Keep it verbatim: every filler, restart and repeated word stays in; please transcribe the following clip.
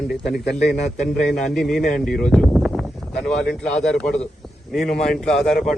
అండి. తనకి తల్లి అయినా తండ్రి అయినా అన్నీ నేనే అండి. ఈరోజు తను వాళ్ళ ఇంట్లో ఆధారపడదు, నేను మా ఇంట్లో ఆధారపడను.